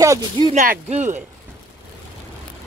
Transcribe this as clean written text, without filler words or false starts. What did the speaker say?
Tell you, you not good.